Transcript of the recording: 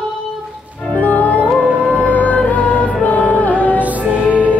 Lord, have mercy.